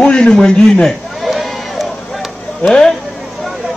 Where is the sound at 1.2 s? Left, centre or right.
Centre.